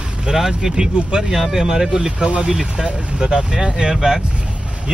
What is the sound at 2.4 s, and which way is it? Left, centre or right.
Speech, right.